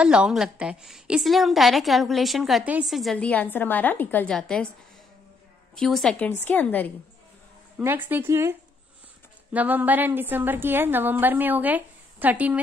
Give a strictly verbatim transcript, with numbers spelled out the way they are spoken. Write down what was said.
Long लगता है, इसलिए हम डायरेक्ट कैलकुलेशन करते हैं, इससे जल्दी आंसर हमारा निकल जाता है फ्यू सेकंड्स के अंदर ही। नेक्स्ट देखिए, नवंबर एंड दिसंबर की है। नवंबर में हो गए थर्टीन में।